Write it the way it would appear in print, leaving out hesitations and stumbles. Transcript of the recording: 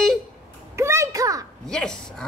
Great car. Yes.